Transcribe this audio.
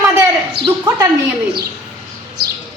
আমাদের দুঃখটা নিয়ে নেই।